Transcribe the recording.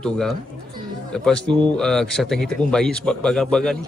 Orang. Lepas tu kesihatan kita pun baik sebab barang-barang ni.